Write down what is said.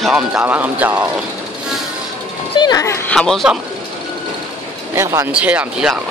坐唔站啦，咁就先嚟行本心呢一份車站指南。